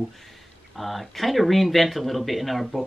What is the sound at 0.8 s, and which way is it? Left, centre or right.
A woman's voice, centre.